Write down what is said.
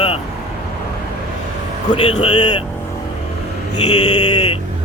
그래서 이.